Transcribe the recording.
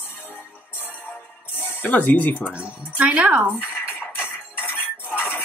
It was easy for him. I know.